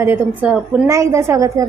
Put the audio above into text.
तुमचं पुन्हा एकदा स्वागत करते.